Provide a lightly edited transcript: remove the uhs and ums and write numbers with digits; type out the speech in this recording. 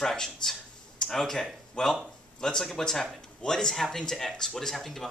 Fractions. Okay, well, let's look at what's happening. What is happening to x? What is happening to